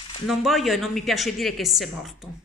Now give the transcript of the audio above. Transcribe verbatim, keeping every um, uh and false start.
Non voglio e non mi piace dire che sei morto.